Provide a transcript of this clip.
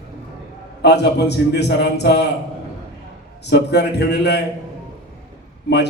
आज आपण शिंदे सरांचा सत्कार ठेवलेला आहे. माझ्या.